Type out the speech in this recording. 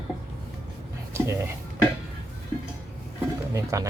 โอเค เปิดนี่ก่อนนะ